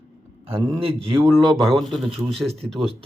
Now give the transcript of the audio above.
అన్ని జీవుల్లో భగవంతుని చూసే స్థితి వస్తే.